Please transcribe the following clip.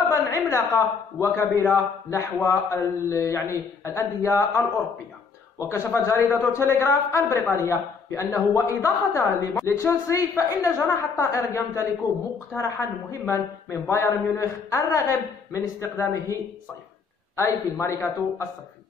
عملاقة وكبيرة نحو يعني الأندية الأوروبية. وكشفت جريدة تيليغراف البريطانية بأنه وإضافة لتشيلسي فإن جناح الطائر يمتلك مقترحا مهما من بايرن ميونخ الراغب من استقدامه صيفا، أي في الميركاتو الصيفي.